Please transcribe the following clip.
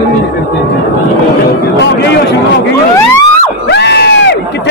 ہو گئی، شروع ہو گئی، ہو گئی۔